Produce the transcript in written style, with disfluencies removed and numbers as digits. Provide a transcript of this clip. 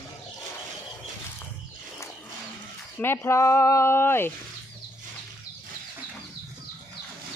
แม่พลอย